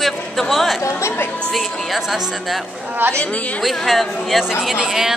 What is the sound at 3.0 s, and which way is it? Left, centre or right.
Speech, right.